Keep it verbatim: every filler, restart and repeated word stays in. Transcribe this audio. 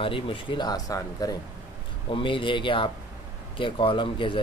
हमारी मुश्किल आसान करें। उम्मीद है कि आपके कॉलम के।